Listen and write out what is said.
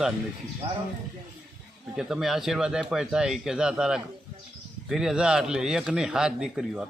નથી કે તમે આશીર્વાદ આપ્યા થાય કે જા તારા ઘરે જા, એટલે એક નહીં હાથ દીકરીઓ.